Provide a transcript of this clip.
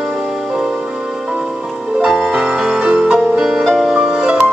(no speech)